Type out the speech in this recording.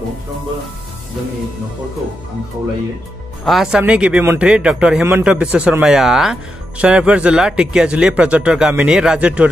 गंफ्रोमबो जोंनि न'खरखौ आं खावलायो। आसामनि गिबि मन्थ्रि डक्टर हिमन्त बिश्व शर्माया सनितपुर जिल्ला ढेकियाजुलि प्रजत्तर गामिनि राजु।